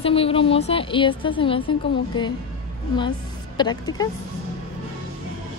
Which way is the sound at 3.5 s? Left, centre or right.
Centre.